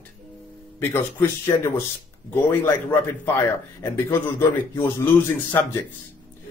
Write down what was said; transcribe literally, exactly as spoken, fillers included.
Because Christianity was going like rapid fire, and because it was going, he was losing subjects.